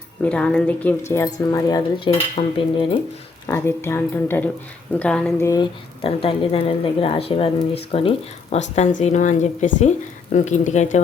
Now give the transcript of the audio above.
మీరు ఆనందికి చేయాల్సిన మర్యాదలు చేసి పంపిండి అని ఆదిత్య అంటుంటాడు. ఇంకా ఆనంది తన తల్లిదండ్రుల దగ్గర ఆశీర్వాదం తీసుకొని వస్తాను సీను అని చెప్పేసి ఇంక ఇంటికైతే.